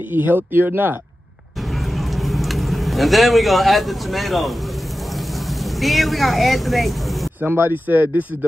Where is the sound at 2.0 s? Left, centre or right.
Centre.